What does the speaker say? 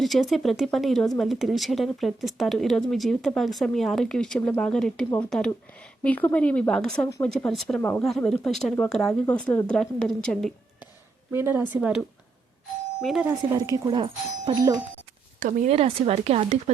మీరు చేసే ప్రతి పని ఈరోజు మళ్ళీ తిరిగి చేయడానికి ప్రయత్నిస్తారు. ఈరోజు మీ జీవిత భాగస్వామి ఆరోగ్య విషయంలో బాగా రెట్టింపు అవుతారు. మీకు మరియు మీ భాగస్వామికి మధ్య పరస్పరం అవగాహన మెరుగుపరచడానికి ఒక రాగి గోసలో రుద్రాక్షను ధరించండి. మీనరాశి వారు. మీనరాశి వారికి కూడా పనిలో మీనరాశి వారికి ఆర్థిక.